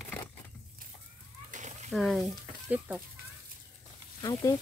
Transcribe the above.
Rồi, tiếp tục hái tiếp.